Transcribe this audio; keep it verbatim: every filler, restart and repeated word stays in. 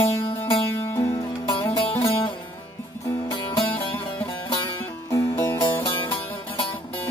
(no speech)